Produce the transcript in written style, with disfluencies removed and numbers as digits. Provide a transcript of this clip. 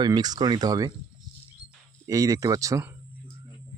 Mix করে নিতে হবে। এই দেখতে পাচ্ছ।